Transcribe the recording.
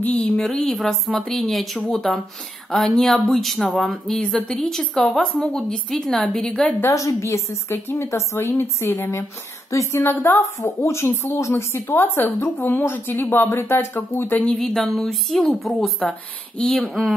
Миры и в рассмотрение чего-то необычного и эзотерического, вас могут действительно оберегать даже бесы с какими-то своими целями. То есть иногда в очень сложных ситуациях вдруг вы можете либо обретать какую-то невиданную силу просто и